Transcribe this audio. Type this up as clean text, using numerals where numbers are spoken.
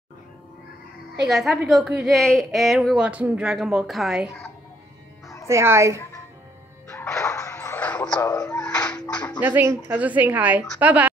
Hey guys, happy Goku Day, and we're watching Dragon Ball Kai. Say hi. What's up? Nothing. I was just saying hi. Bye-bye.